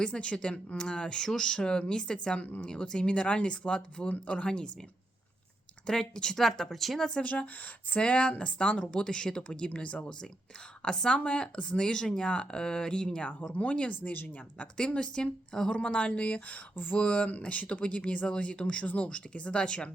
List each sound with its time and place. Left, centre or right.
0.0 s speech: left
3.0 s speech: left
5.8 s speech: left
6.3 s speech: centre
7.3 s speech: left
7.9 s speech: left
9.6 s speech: left
10.8 s speech: left
11.8 s speech: left
13.5 s speech: left
14.0 s speech: left
14.6 s speech: left
16.9 s speech: left
17.2 s speech: left